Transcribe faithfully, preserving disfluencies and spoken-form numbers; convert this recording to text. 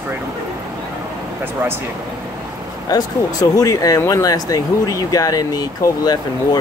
Them. That's where I see it going. That's cool. So who do you, and one last thing, who do you got in the Kovalev and Ward?